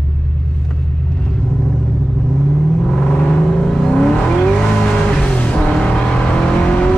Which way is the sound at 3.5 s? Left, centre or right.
Centre.